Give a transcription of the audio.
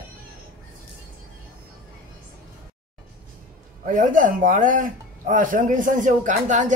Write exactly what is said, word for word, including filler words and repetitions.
啊，有啲人話咧，啊上卷新書好簡單啫。